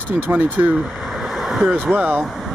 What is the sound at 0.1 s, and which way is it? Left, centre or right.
Speech, right.